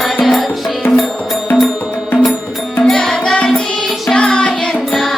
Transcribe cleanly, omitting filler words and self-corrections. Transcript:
ರಕ್ಷಿಸೋ ಜಗದೀಶಾಯನ್ನ.